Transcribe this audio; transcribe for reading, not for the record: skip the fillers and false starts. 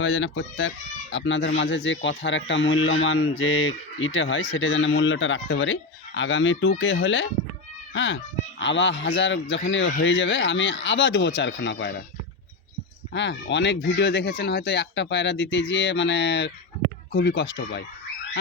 যেন প্রত্যেক আপনাদের মাঝে যে কথার একটা মূল্যমান যে ইটা হয় সেটা যেন মূল্যটা রাখতে পারি। আগামী 2K হলে, হ্যাঁ, আবার 1000 যখনই হয়ে যাবে আমি আবার দেবো চারখানা পায়রা। হ্যাঁ, অনেক ভিডিও দেখেছেন হয়তো একটা পায়রা দিতে গিয়ে মানে খুবই কষ্ট পায়।